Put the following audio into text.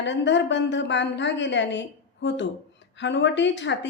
जालंधर बंध बांधला गेल्याने होतो. हनुवटी छाती.